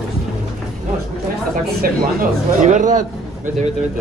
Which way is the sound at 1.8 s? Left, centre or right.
Right.